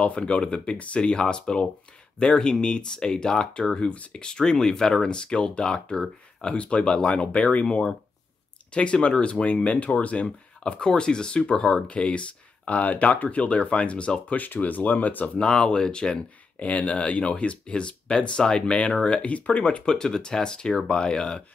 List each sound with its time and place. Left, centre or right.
0.0 s speech: left
8.7 s speech: left
14.3 s speech: left
15.2 s speech: left
16.5 s speech: left
19.9 s speech: centre